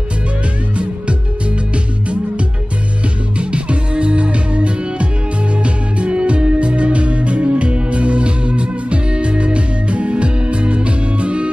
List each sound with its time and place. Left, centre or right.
3.3 s music: right